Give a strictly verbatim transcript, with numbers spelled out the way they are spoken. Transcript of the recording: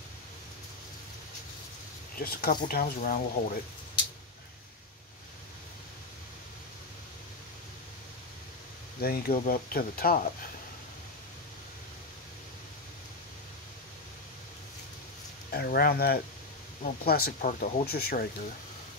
Just a couple times around will hold it. Then you go up to the top and around that little plastic part that holds your striker.